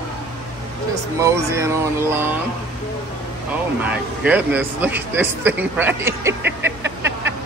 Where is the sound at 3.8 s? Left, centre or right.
Centre.